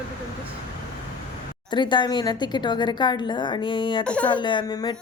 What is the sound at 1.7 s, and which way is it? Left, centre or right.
A woman's voice, centre.